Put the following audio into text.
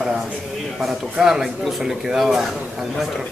Para tocarla, incluso le quedaba al nuestro.